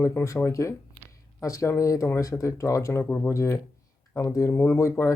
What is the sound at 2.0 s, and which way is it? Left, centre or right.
Speech, left.